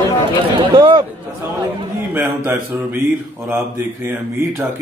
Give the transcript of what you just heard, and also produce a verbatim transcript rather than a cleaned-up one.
जी, मैं हूं ताहिर सरवर मीर और आप देख रहे हैं मीर।